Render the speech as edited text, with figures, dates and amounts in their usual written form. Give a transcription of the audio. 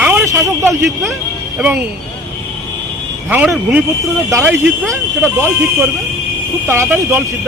ভাঙড়ের শাসক দল জিতবে এবং ভাঙড়ের ভূমিপুত্রদের দ্বারাই জিতবে, সেটা দল ঠিক করবে। খুব তাড়াতাড়ি দল সিদ্ধান্ত।